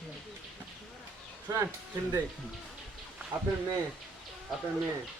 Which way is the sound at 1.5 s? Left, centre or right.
Right.